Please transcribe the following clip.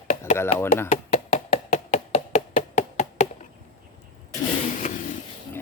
Gagalawan na.